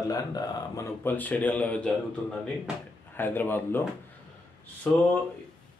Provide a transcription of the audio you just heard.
మన ఉప్పల్ స్టేడియంలో జరుగుతుందండి హైదరాబాద్లో. సో.